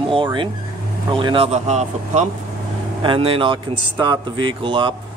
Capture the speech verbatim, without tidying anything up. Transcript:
More in, probably another half a pump, and then I can start the vehicle up.